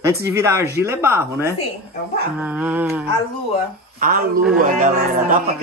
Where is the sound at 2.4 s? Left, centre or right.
Centre.